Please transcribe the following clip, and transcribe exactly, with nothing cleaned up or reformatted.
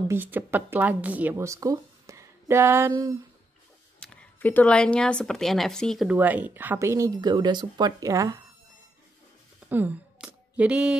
Lebih cepat lagi ya bosku. Dan fitur lainnya seperti N F C, kedua H P ini juga udah support ya. Hmm. Jadi